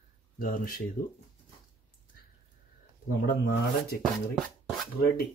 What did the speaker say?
Garnish ചെയ്തു. നമ്മുടെ നാടൻ ചിക്കൻ കറി റെഡി.